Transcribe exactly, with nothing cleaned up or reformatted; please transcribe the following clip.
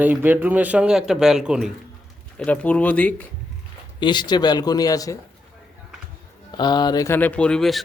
এই বেডরুমের সঙ্গে একটা ব্যালকনি, এটা পূর্ব দিক, ইস্টে ব্যালকনি আছে। আর এখানে পরিবেশ।